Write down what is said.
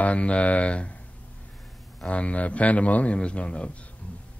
On Pandemonium, there's no notes.